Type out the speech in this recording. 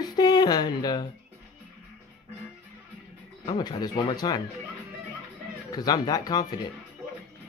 Understand. I'm gonna try this one more time, because I'm that confident.